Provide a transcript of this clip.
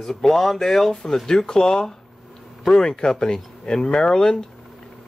Is a blonde ale from the DuClaw Brewing Company in Maryland.